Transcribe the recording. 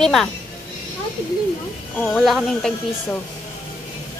Lima. Ah, tiglima. Oh, wala kaming tagpiso.